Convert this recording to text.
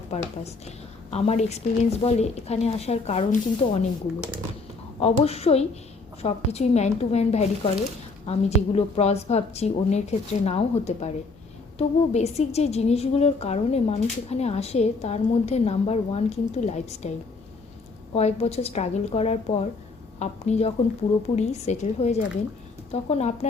Purpose. আমার experience বলে এখানে আসার কারণ কিন্তু অনেকগুলো। অবশ্যই সব কিছুই man to man vary করে, আমি যেগুলো প্রস ভাবছি অন্যের ক্ষেত্রে নাও হতে পারে। তবুও বেসিক যে জিনিসগুলোর কারণে মানুষ এখানে আসে তার মধ্যে নাম্বার ওয়ান কিন্তু লাইফস্টাইল। কয়েক বছর স্ট্রাগল করার পর আপনি যখন পুরোপুরি সেটেল হয়ে যাবেন, তখন আপনার।